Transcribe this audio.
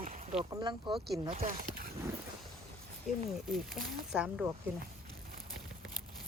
ดอกกำลังพอกินเนาะจ้ะ อยู่นี่อีกสามดอกอยู่นะ